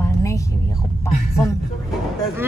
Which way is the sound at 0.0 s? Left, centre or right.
Centre.